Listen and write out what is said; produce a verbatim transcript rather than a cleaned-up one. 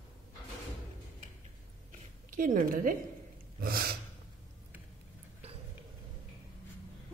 କିଏ ନଣ୍ଡରେ?